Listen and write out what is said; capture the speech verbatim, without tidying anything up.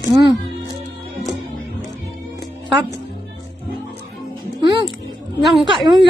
Mm. Sarap. Mm. Langka yung